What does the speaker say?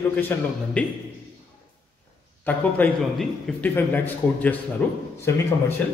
లొకేషన్లో ఉందండి. తక్కువ ప్రైస్లో ఉంది. 55 lakhs coat చేస్తున్నారు. Semi commercial.